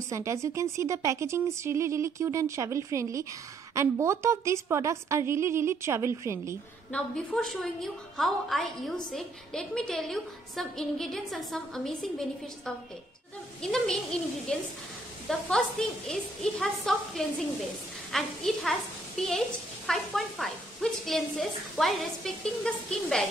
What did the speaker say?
As you can see, the packaging is really, really cute and travel friendly, and both of these products are really, really travel friendly. Now before showing you how I use it, let me tell you some ingredients and some amazing benefits of it. In the main ingredients, the first thing is it has soft cleansing base and it has pH 5.5, which cleanses while respecting the skin barrier.